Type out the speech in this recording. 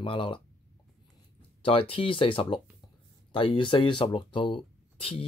馬騮啦，就係 T46，第46套 T。